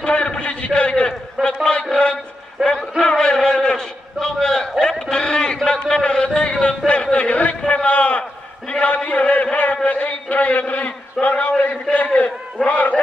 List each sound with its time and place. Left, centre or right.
0.0 s a man's voice: left
2.6 s a man's voice: centre
3.1 s a man's voice: centre; by 13.0 s left